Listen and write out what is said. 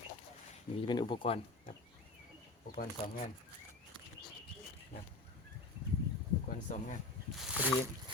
นี่จะเป็นอุปกรณ์ครับ อุปกรณ์สอบงาน นะ อุปกรณ์สอบงานพอดี